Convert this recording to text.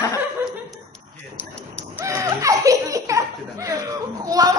ไอ้เหี้ย กลัว